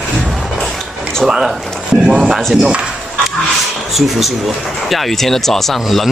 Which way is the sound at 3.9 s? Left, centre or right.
Centre.